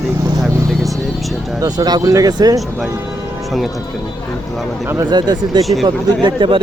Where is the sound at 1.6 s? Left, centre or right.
Right.